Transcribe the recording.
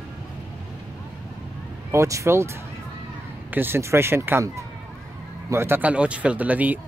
Auschwitz Concentration Camp، معتقل أوتشفيلد الذي.